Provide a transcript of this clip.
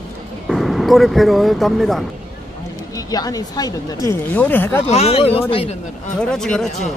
꼬리표를 답니다. 이 안에 사이로 넣어. 요리 해가지고 요리. 아, 요 사이로 넣어. 그렇지, 그렇지.